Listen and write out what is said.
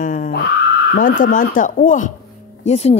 많다 많다. 우와, 예수님.